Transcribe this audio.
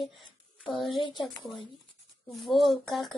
Положить огонь. Волк как.